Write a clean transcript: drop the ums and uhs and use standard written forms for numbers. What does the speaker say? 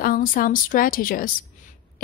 On some strategies.